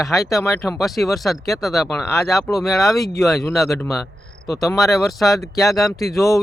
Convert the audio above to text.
હાઈતમ આઠમ પછી વરસાદ કહેતા હતા, પણ આજ આપણો મેળ આવી ગયો અહીં જુનાગઢમાં. તો તમારે વરસાદ કયા ગામથી જોવો?